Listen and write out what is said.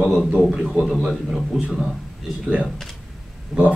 До прихода Владимира Путина 10 лет. Была.